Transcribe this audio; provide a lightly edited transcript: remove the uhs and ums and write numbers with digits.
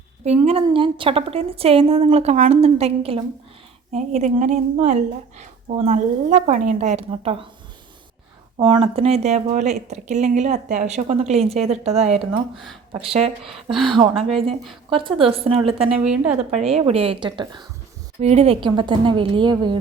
അപ്പം ഇങ്ങനെ ഞാൻ ചട്ടപ്പട്ടേന്ന് ചെയ്യുന്നത് നിങ്ങൾ കാണുന്നുണ്ടെങ്കിലും ഇതിങ്ങനെയൊന്നും അല്ല. നല്ല പണിയുണ്ടായിരുന്നു കേട്ടോ. ഓണത്തിന് ഇതേപോലെ ഇത്രയ്ക്കില്ലെങ്കിലും അത്യാവശ്യമൊക്കെ ഒന്ന് ക്ലീൻ ചെയ്തിട്ടതായിരുന്നു. പക്ഷേ ഓണം കഴിഞ്ഞ് കുറച്ച് ദിവസത്തിനുള്ളിൽ തന്നെ വീണ്ടും അത് പഴയ പൊടിയായിട്ടിട്ട്. വീട് വെക്കുമ്പോൾ തന്നെ വലിയ വീട്.